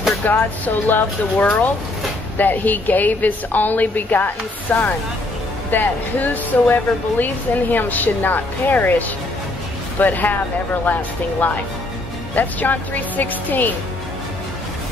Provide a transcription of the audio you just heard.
For God so loved the world that he gave his only begotten Son, that whosoever believes in him should not perish, but have everlasting life. That's John 3:16.